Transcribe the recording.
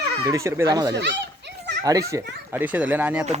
150 रुपये जमा झाले, 250 250 झाले ना. आणि आता.